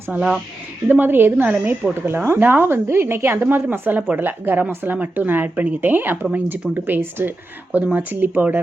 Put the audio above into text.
மசாலா இந்த மாதிரி எதுனாலுமே போட்டுக்கலாம். நான் வந்து இன்றைக்கி அந்த மாதிரி மசாலா போடலை, கரம் மசாலா மட்டும் நான் ஆட் பண்ணிக்கிட்டேன். அப்புறமா இஞ்சி பூண்டு பேஸ்ட்டு, கொஞ்சமாக சில்லி பவுடர்.